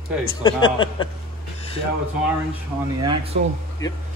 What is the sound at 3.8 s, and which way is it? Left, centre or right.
Speech, centre.